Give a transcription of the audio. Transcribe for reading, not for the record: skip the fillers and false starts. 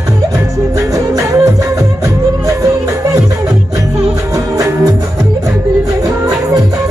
तेरे पीछे पीछे चलो जैसे फिर किसी पे चले। तेरे दिल पे।